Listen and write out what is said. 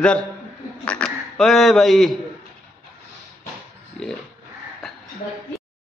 इधर ओए भाई, ये।